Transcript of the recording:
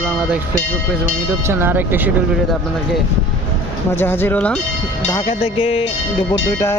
Bangladesh Facebook page এবং YouTube channel আরেকটি schedule ভিডিওতে আপনাদেরকে মাঝে হাজির হলাম। ঢাকা থেকে দুপুর 2টা।